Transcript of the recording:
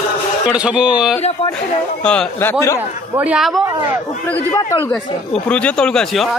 ଗୋଟେ ସବୁ। ହଁ, ରାତିର ବଢିଆ ହବ। ଉପରକୁ ଯିବା, ତଳକୁ ଆସିବ। ଉପରକୁ ଯିବ, ତଳକୁ ଆସିବ।